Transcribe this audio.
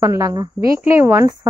பண்ணலாங்க. Weekly once.